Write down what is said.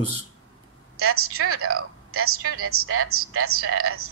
That's true, though. That's true. That's a